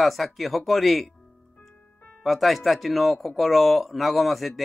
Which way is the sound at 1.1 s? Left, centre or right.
Centre.